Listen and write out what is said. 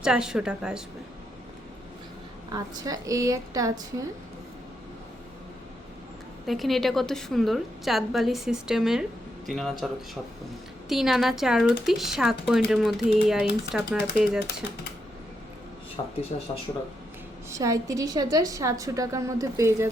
400 টাকা আসবে। আচ্ছা, এই একটা আছে, দেখেন এটা কত সুন্দর চাঁদবালি সিস্টেমের। 3 আনা 4 রতি 7 পয়েন্ট। 3 আনা 4 রতি 7 পয়েন্টের মধ্যে এই ইয়াররিংসটা আপনারা পেয়ে যাচ্ছেন। 37,700 টাকা। 37,700 টাকার মধ্যে পেয়ে যাচ্ছেন।